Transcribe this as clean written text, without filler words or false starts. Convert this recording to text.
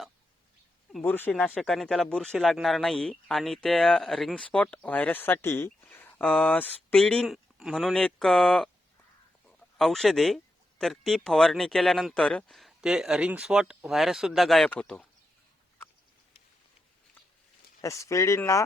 बुरशीनाशकाने त्याला बुरशी लागणार नाही. आणि त्या रिंगस्पॉट व्हायरससाठी स्पेडिन म्हणून एक औषध आहे, तर ती फवारणी केल्यानंतर ते रिंगस्पॉट व्हायरससुद्धा गायब होतो. या स्पेडिनना.